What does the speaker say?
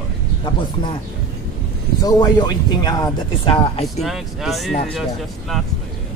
Tapos na. So why you eating, that is, I think, Snacks. Snacks. Yeah. Just snacks. Yeah.